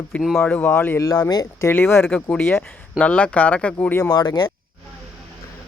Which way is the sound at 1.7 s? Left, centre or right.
Left.